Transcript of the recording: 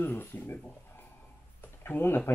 Aussi, mais bon. Tout le monde n'a pas.